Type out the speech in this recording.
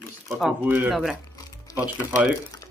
Rozpakowuję dobra. Paczkę fajek.